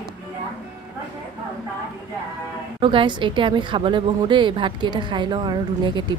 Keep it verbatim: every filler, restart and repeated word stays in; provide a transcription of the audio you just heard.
আৰু গাইজ, এতিয়া আমি খাবলৈ বহোঁ দেই। ভাতকেইটা খাই লওঁ আৰু ধুনীয়াকৈ।